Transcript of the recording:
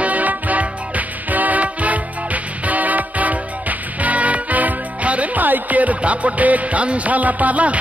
আরে মাইকের দাপটে কান ঝালা পালা।